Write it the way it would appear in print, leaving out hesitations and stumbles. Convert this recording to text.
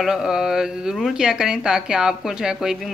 ज़रूर किया करें ताकि आपको जो है कोई भी।